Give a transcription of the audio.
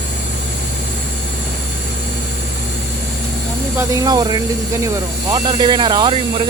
தண்ணி பார்த்தீங்கன்னா ஒரு 2 இன்ச் தண்ணி வரும். Water diviner RV Murugan.